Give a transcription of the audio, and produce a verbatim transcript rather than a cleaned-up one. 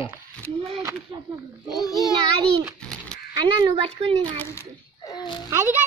ఇది నాది అన్న, నువ్వు పట్టుకుంది నాది. అది.